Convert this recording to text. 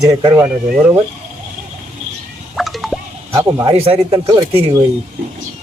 જે કરવાનો છે, બરોબર? હા, પણ મારી શાયરી તને ખબર કેવી હોય.